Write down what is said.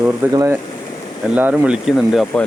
സുഹൃത്തുക്കളെ എല്ലാവരും വിളിക്കുന്നുണ്ട്. അപ്പോൾ.